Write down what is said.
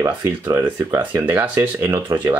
Lleva filtro de recirculación de gases, en otros lleva